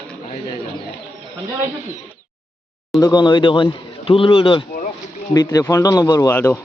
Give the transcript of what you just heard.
বন্ধুগণ, ওই দেখুন টুল রোডের ভিতরে 15 নম্বর ওয়ার্ডও।